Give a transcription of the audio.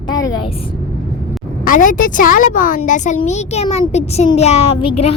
అంటారు గైస్. అదైతే చాలా బాగుంది. అసలు మీకేమనిపించింది ఆ విగ్రహం?